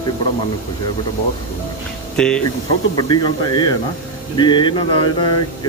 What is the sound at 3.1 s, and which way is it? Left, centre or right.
Speech, centre.